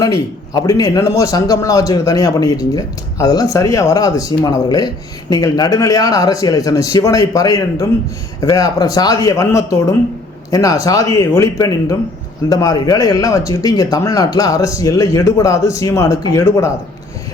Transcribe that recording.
முன்னணி அப்படின்னு என்னென்னமோ சங்கம்லாம் வச்சுக்கிட்டு தனியாக பண்ணிக்கிட்டீங்க. அதெல்லாம் சரியாக வராது சீமான் அவர்களே. நீங்கள் நடுநிலையான அரசியலை சொன்ன சிவனை பறை என்றும் அப்புறம் சாதிய வன்மத்தோடும் என்ன சாதியை ஒழிப்பேன் என்றும் அந்த மாதிரி வேலையெல்லாம் வச்சுக்கிட்டு இங்கே தமிழ்நாட்டில் அரசியலில் எடுபடாது, சீமானுக்கு எடுபடாது.